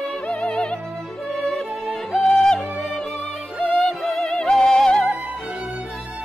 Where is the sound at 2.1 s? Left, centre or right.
Centre.